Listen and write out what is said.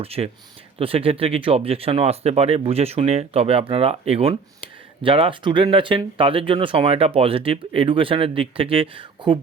করছে, তো সেক্ষেত্রে কিছু অবজেকশানও আসতে পারে, বুঝে শুনে তবে আপনারা এগোন। যারা স্টুডেন্ট আছেন তাদের জন্য সময়টা পজিটিভ, এডুকেশানের দিক থেকে খুব।